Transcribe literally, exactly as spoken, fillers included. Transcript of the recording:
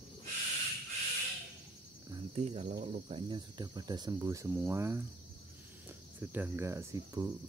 Nanti kalau lukanya sudah pada sembuh semua, sudah nggak sibuk.